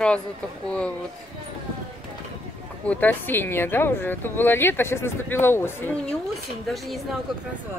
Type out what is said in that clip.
Сразу такое вот какое-то осеннее, да, уже? То было лето, сейчас наступила осень. Ну, не осень, даже не знаю, как назвать.